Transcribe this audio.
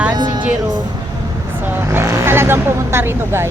Si Jerome. So, ay, talagang pumunta rito, guys.